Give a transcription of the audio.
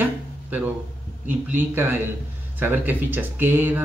Pero implica el saber qué fichas quedan.